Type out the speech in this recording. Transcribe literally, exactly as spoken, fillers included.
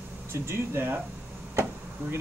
To do that, we're gonna